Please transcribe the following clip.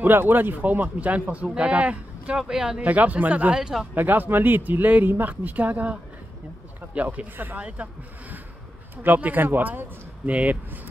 Oder die Frau macht mich einfach so gaga. Nee, ich glaube eher nicht. Da gab's mal Das Alter. Da gab's mal ein Lied, die Lady macht mich gaga. Ja, okay. Das ist das Alter. Glaubt ihr kein Wort. Alt. Nee.